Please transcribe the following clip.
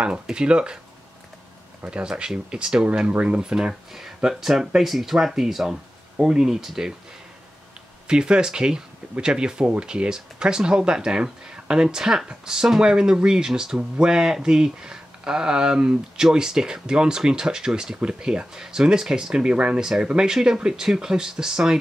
Panel. If you look, it does actually, it's still remembering them for now. But basically, to add these on, all you need to do, for your first key, whichever your forward key is, press and hold that down, and then tap somewhere in the region as to where the joystick, the on-screen touch joystick would appear. So in this case, it's going to be around this area, but make sure you don't put it too close to the side.